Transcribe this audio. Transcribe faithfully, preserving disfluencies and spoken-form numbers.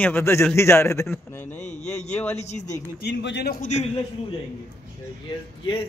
है, पता जल्दी जा रहे थे ना। नहीं नहीं, ये ये वाली चीज देखनी, तीन बजे ना खुद ही हिलना शुरू हो जाएंगे। ये ये।